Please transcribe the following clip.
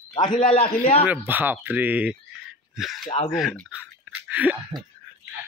লাঠি লা লাঠি লিয়া। ওরে বাপ রে, আগুন।